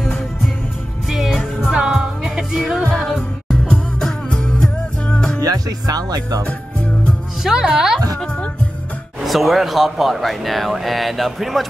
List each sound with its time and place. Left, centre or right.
1.1 s music: centre
3.4 s music: centre
5.4 s music: right
7.4 s speech: centre
9.2 s speech: centre